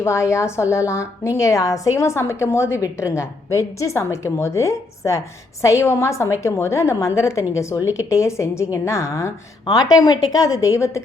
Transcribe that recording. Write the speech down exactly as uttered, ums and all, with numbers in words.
சிவாயா சொல்லலாம். நீங்கள் அசைவம் சமைக்கும் போது விட்டுருங்க, வெஜ்ஜு சமைக்கும் போது ச சைவமாக சமைக்கும் போது அந்த மந்திரத்தை நீங்கள் சொல்லிக்கிட்டே செஞ்சிங்கன்னா ஆட்டோமேட்டிக்காக அது தெய்வத்துக்கு.